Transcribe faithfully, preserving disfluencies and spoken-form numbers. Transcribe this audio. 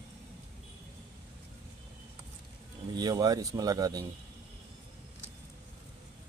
ये वायर इसमें लगा देंगे।